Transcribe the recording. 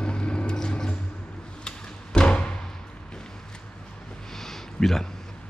Mira.